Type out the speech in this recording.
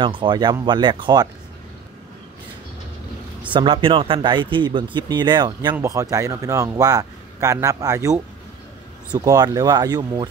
น้องขอย้ำวันแรกคลอด สำหรับพี่น้องท่านใดที่เบิ่งคลิปนี้แล้วยังบ่เข้าใจเนาะพี่น้องว่าการนับอายุ สุกรหรือว่าอายุหมู